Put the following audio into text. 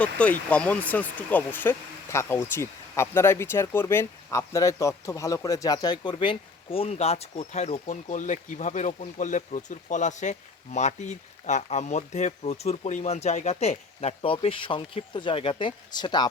এই কমন সেন্সটুকু অবশ্যই থাকা উচিত। আপনারাই বিচার করবেন, আপনারাই তথ্য ভালো করে যাচাই করবেন, কোন গাছ কোথায় রোপণ করলে, কিভাবে রোপণ করলে প্রচুর ফল আসে, মাটির মধ্যে প্রচুর পরিমাণ জায়গাতে না টবের সংক্ষিপ্ত জায়গাতে, সেটা।